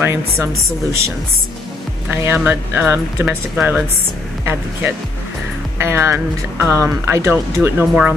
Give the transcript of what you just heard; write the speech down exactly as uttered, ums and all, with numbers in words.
Find some solutions. I am a um, domestic violence advocate, and um, I don't do it no more on